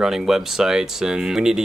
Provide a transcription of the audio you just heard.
Running websites, and we need to